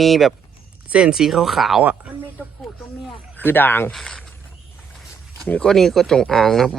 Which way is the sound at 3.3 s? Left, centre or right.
Left.